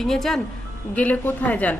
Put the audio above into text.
যান? গেলে কোথায় যান?